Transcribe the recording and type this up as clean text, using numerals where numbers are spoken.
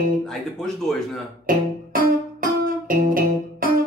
Aí depois dois, né?